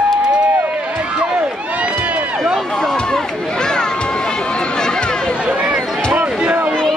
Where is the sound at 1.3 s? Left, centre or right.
Right.